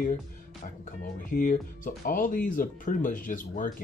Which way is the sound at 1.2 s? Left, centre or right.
Left.